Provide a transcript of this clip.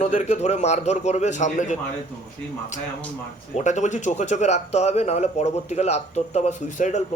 অন্যদেরকে ধরে মারধর করবে সামনে যে মারে তো সেই মাথায় এমন মারছে। ওটা তো বলছি চোখে চোখে রাখতে হবে, নাহলে পরবর্তীকালে আত্মহত্যা বা সুইসাইডাল।